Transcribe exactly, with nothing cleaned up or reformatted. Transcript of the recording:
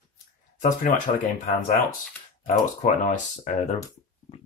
So that's pretty much how the game pans out. Uh, what's quite nice, uh, the